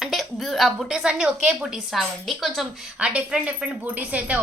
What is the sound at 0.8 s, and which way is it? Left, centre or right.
A woman's voice, centre.